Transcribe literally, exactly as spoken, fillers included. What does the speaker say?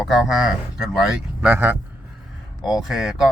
เก้าห้า กันไว้นะฮะ โอเคก็